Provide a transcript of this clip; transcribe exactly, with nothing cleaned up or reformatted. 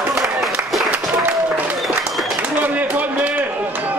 Výborne, poďme!